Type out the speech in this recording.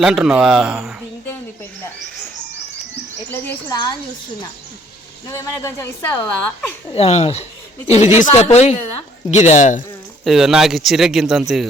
అంటున్నావా? తింటే ఉంది పెళ్ళ, ఎట్లా చేసుడా అని చూస్తున్నా. నువ్వేమైనా కొంచెం ఇస్తావా? ఇవి తీసుకపోయి గిదా, ఇదిగో నాకు ఇచ్చిర్రే గింతంత.